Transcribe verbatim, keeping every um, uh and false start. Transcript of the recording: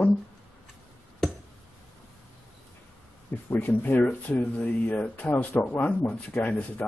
If we compare it to the uh, tailstock one, once again this is